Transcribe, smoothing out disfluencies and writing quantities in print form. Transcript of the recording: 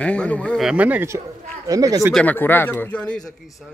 Ma non è che si chiama curato.